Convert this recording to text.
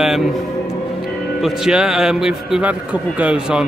But yeah, we've had a couple goes on.